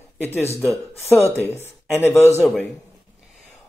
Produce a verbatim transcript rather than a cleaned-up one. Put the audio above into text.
It is the thirtieth anniversary